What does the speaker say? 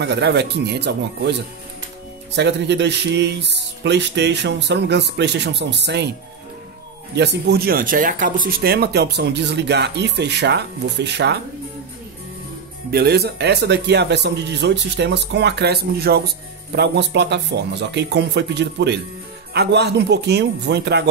Mega Drive é 500, alguma coisa. Sega 32X, PlayStation, se não me engano, PlayStation são 100. E assim por diante. Aí acaba o sistema, tem a opção de desligar e fechar. Vou fechar. Beleza? Essa daqui é a versão de 18 sistemas com acréscimo de jogos para algumas plataformas, ok? Como foi pedido por ele. Aguardo um pouquinho, vou entrar agora.